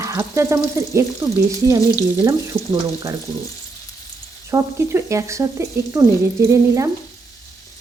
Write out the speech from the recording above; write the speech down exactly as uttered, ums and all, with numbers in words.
Half চা চামচের একটু বেশি আমি দিয়ে দিলাম শুকনো লঙ্কার গুঁড়ো। সব কিছু একসাথে একটু নেড়ে চেড়ে নিলাম।